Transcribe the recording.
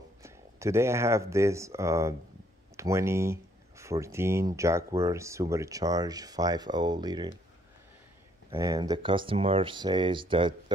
Today I have this 2014 Jaguar Supercharged 5.0 liter, and the customer says that